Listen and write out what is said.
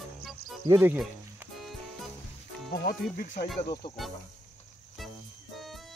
ये देखिए बहुत ही बिग साइज का दोस्तों कोहका।